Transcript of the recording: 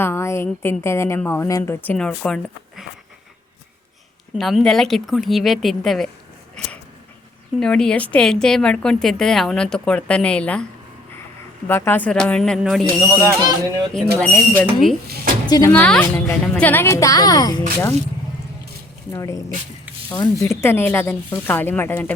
ಹೆಂಗೆ ತಿಂತಾ ಇದ್ದಾನೆ ಮೌನನ ರುಚಿ ನೋಡಿಕೊಂಡು. ನಮ್ಮದೆಲ್ಲ ಕಿತ್ಕೊಂಡು ಇವೇ ತಿಂತವೆ ನೋಡಿ, ಎಷ್ಟು ಎಂಜಾಯ್ ಮಾಡ್ಕೊಂಡು ತಿಂತದೆ. ಅವನಂತೂ ಕೊಡ್ತಾನೆ ಇಲ್ಲ. ಬಕಾಸುರ ಹಣ್ಣನ್ನು ನೋಡಿ ಹೆಂಗೆ ತಿಂತಾನೆ. ಇನ್ನು ಮನೆಗೆ ಬಂದ್ವಿ. ನಮ್ಮ ಮನೆ, ನನ್ನ ಗಂಡ ಮನೆ ಚೆನ್ನಾಗೈತಾ? ಬಂದಿದ್ದೀವಿ ಈಗ. ನೋಡಿ ಇಲ್ಲಿ ಅವನು ಬಿಡ್ತಾನೆ ಇಲ್ಲ, ಅದನ್ನು ಫುಲ್ ಖಾಲಿ ಮಾಡೋ ಗಂಟೆ.